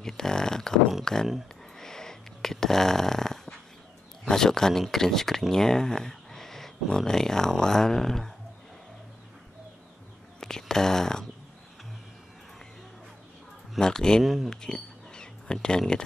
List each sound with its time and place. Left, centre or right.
0.0 s speech: centre
1.8 s snoring: centre
4.3 s speech: centre
10.4 s speech: centre
13.7 s speech: centre
14.2 s speech: centre
14.5 s a sound: centre